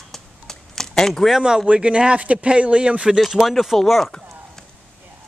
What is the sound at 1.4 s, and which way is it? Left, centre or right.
Speech, centre.